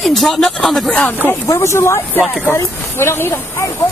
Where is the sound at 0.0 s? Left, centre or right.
Centre.